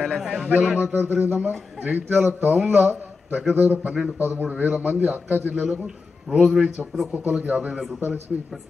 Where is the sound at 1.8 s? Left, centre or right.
Right.